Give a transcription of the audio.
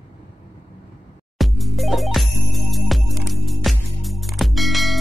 (no speech)